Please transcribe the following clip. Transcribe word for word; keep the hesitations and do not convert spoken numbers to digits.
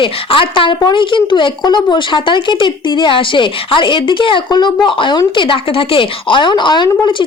আর তারপরেই কিন্তু একলব্য সাঁতার কেটে তীরে আসে। আর এদিকে একলব্য অয়নকে ডাকতে থাকে, অয়ন অয়ন বলে।